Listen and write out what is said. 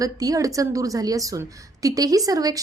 ती अडचण दूर झाली असून तिथेही सर्वेक्षण.